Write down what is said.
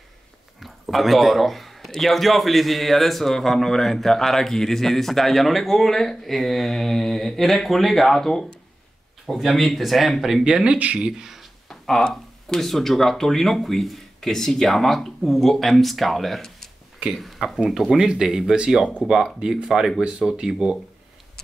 Ovviamente. Adoro. Gli audiofili adesso fanno veramente harakiri, si tagliano le gole ed è collegato ovviamente sempre in BNC a questo giocattolino qui che si chiama Ugo M. Scaler, che appunto con il Dave si occupa di fare questo tipo.